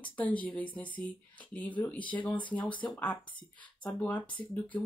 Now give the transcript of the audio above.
Tangíveis nesse livro e chegam assim ao seu ápice, sabe? O ápice do que um